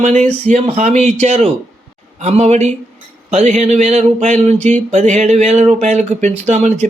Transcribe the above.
CM హామీ ఇచ్చారు. అమ్మఒడి 15,000 రూపాయల నుంచి 17,000 రూపాయలకు పెంచుతామని.